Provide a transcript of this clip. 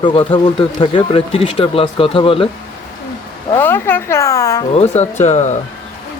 কথা বলতে থাকে, প্রায় 30টা প্লাস কথা বলে। ও চাচা। ও চাচা।